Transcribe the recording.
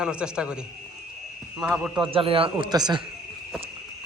দেখানোর চেষ্টা করি। মাহবুব টর্চ জ্বালিয়ে উঠতেছে।